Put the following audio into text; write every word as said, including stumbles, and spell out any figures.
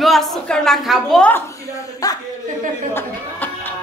Meu açúcar não acabou?